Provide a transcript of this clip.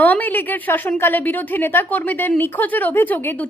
আওয়ামী লীগের শাসনকালে বিরোধী নেতাকর্মীদের নিখোঁজের অভিযোগে।